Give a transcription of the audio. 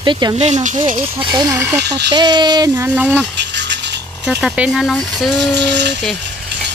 Bây giờ lên nó thấy ít thà tới nó cho ta bên hả nông nó cho ta bên hả nông sư chị.